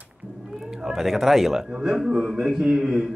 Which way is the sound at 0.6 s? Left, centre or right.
Centre.